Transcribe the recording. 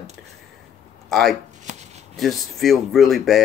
I just feel really bad.